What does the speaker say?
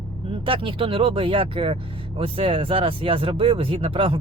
Так ніхто не робить, як оце зараз я зробив, згідно правил.